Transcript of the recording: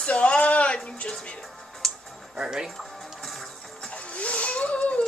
Son, you just made it. Alright, ready?